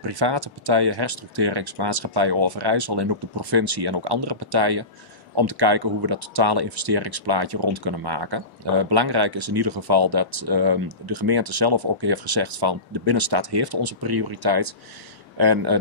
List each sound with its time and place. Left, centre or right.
0.0 s speech: right